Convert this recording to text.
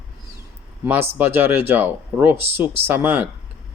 মাছ বাজারে যাও। রোহ সুক সামাক।